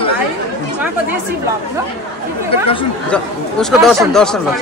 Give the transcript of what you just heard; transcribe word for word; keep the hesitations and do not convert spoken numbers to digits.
भाइ उहाँको देशी भ्लग ल। उसको दर्शन दर्शन।